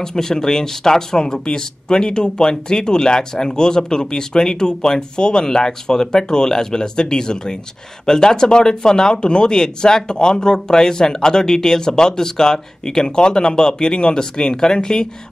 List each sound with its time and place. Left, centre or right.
0.0 s speech: centre